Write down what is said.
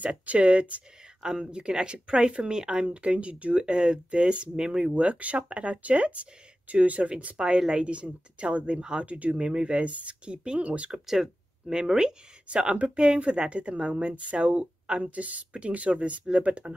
At church. You can actually pray for me. I'm going to do a verse memory workshop at our church to sort of inspire ladies and tell them how to do memory verse keeping or scripture memory. So I'm preparing for that at the moment. So I'm just putting sort of this little bit on